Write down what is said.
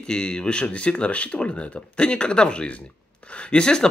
И вы что, действительно рассчитывали на это? Да никогда в жизни. Естественно,